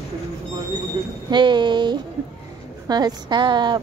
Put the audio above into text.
Hey! What's up?